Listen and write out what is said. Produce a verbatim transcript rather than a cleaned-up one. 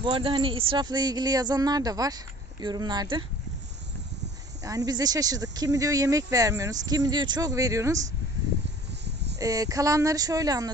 Bu arada hani israfla ilgili yazanlar da var yorumlarda. Yani biz de şaşırdık. Kimi diyor yemek vermiyorsunuz, kimi diyor çok veriyorsunuz. Ee, kalanları şöyle anladım.